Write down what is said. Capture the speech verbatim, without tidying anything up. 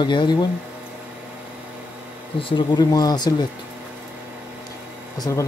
A quedar igual. Entonces recurrimos a hacerle esto, a salvar.